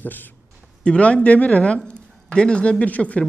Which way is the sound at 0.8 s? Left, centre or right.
Centre.